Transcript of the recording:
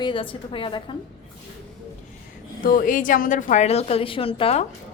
পেয়ে যাচ্ছে। তো ভাইয়া দেখান। তো এই যে আমাদের ভাইরাল কালেকশনটা।